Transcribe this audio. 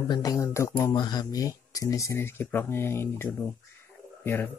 Penting untuk memahami jenis-jenis kiproknya yang ini dulu, biar